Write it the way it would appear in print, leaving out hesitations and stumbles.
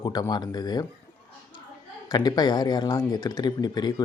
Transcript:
கூட்டமாக இருந்தது. கண்டிப்பாக யார் யாரெல்லாம் இங்கே திருத்துறைப்பூண்டி பெரிய கோயில்.